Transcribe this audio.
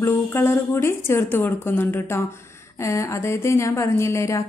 Blue colour കൂടി ചേർത്ത് കൊടുക്കുന്നുണ്ട് കേട്ടോ. അതായത് ഞാൻ പറഞ്ഞില്ലേ, ഒരു